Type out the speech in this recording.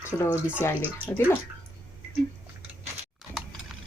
ಚಲೋ ಬಿಸಿ ಆಗಲಿ, ಹೌದಿಲ್ಲ?